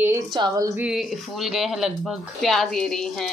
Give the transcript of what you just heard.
ये चावल भी फूल गए हैं लगभग, प्याज ये रही हैं।